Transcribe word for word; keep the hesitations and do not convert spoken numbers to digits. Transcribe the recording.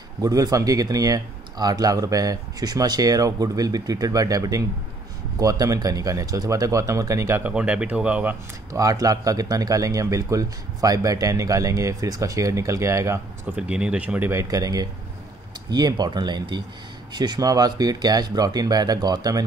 Goodwill firm की कितनी है? आठ लाख रुपए है। Sushma share of goodwill be treated by debiting Gautam and Kanika. Natural सी बात है, गौतम और कनिका का अकाउंट डेबिट होगा होगा तो आठ लाख का कितना निकालेंगे हम? बिल्कुल five by ten निकालेंगे, फिर इसका शेयर निकल के आएगा, उसको फिर गेनिंग रेशियो में डिवाइड करेंगे। ये इंपॉर्टेंट लाइन थी। Sushma was paid cash brought in by the Gautam and।